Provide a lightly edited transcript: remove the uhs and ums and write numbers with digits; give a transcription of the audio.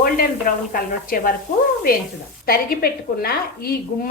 Golden brown colour వచ్చే వరకు వేయించుదాం. తరిగి పెట్టుకున్న ఈ.